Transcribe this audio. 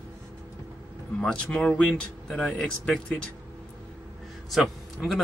Much more wind than I expected. So I'm gonna